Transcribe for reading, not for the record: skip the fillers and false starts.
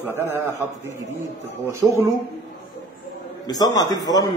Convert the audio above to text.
مكانها، حط تيل جديد. هو شغله بيصنع تيل فرامل.